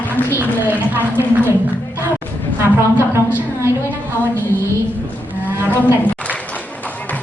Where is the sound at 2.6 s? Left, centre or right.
Right.